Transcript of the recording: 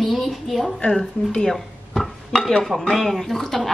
นิดเดียว เออนิดเดียว นิดเดียวของแม่ไง แล้วก็ต้อง